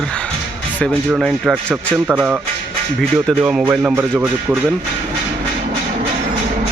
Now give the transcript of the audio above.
709 truck চাচ্ছেন তারা ভিডিওতে দেওয়া মোবাইল নাম্বারে যোগাযোগ করবেন।